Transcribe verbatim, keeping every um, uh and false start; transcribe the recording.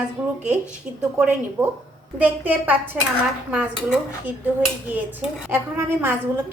মাছগুলোকে সিদ্ধ করে নিব। দেখতে পাচ্ছেন আমার মাছগুলো সিদ্ধ হয়ে গিয়েছে। এখন আমি মাছগুলো।